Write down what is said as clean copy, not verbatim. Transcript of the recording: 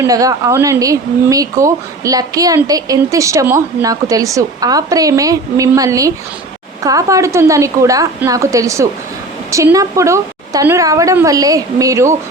ఉండగా, అవునండి, మీకు లక్కీ అంటే ఎంత ఇష్టమో నాకు తెలుసు. ఆ ప్రేమే మిమ్మల్ని కాపాడుతుందని కూడా నాకు తెలుసు. చిన్నప్పుడు తను రావడం వల్లే మీరు.